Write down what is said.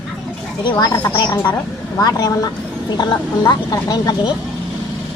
ఇది water separator అంటారు. Water ఏమన్నా ఫిల్టర్లో ఉందా, ఇక్కడ డ్రైన్ ప్లగ్ ఇది.